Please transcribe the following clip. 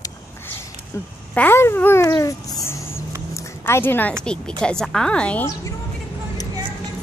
Bad words. I do not speak because I.